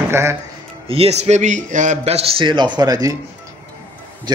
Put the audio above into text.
का है ये, इस पर भी best cell offer है जी।